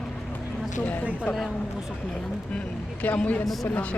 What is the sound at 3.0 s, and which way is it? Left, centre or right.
Speech, centre.